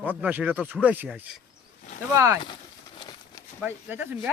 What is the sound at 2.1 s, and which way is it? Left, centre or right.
Speech, right.